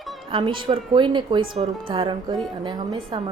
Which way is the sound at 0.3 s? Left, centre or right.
Right.